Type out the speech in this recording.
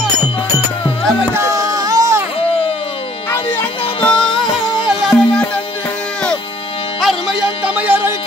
Arumaiyan தமையரை.